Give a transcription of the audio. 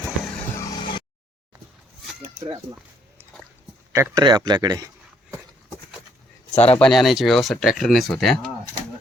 Tractor आहे आपल्याकडे. चारा पाणी आणायची व्यवस्था ट्रॅक्टरनेच होते, हा?